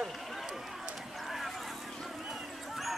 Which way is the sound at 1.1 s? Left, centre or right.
Centre.